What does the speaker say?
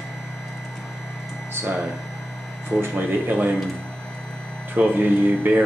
So fortunately the LM12UU bearing.